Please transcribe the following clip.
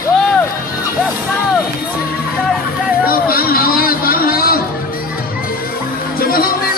要绑好啊，绑好！怎么后面？